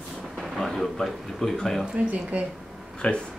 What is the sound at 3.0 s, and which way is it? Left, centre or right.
Speech, centre.